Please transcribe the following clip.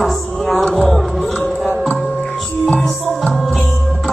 相逢一刻俱松林。